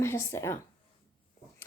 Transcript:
하셨어요.